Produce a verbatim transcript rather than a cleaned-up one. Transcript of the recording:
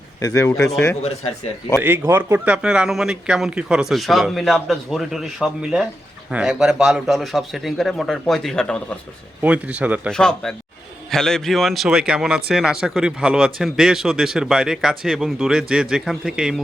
এই যে উঠেছে। অল্প করে ছাড়ছি আর কি। এই ঘর করতে আপনার আনুমানিক কেমন কি খরচ হয়েছিল? সব মিলে আপনার ঝুড়ি টুরি সব মিলে হ্যাঁ। একবারে বালু টালু সব সেটিং করে মোটামুটি পঁয়ত্রিশ হাজার টাকার মতো খরচ করছে। পঁয়ত্রিশ হাজার টাকা। সব এক। হ্যালো এভরিওয়ান, সবাই কেমন আছেন? আশা করি ভালো আছেন। দেশ ও দেশের বাইরে, কাছে এবং দূরে যে যেখান থেকে এই।